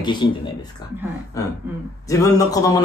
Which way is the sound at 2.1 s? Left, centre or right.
Centre.